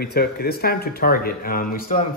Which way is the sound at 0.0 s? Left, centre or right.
Left.